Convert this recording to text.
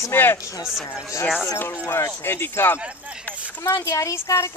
Come here. Kiss her. Yeah. Go to work. Indy, come. Come on, Daddy's got to go.